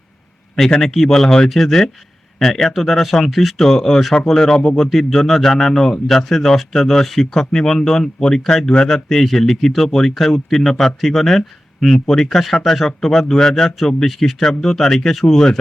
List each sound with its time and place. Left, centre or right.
0.8 s speech: centre
3.6 s speech: centre
4.9 s speech: centre